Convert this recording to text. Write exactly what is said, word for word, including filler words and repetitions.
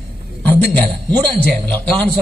అర్థం కాల. మూడో అధ్యాయంలో యోహాను.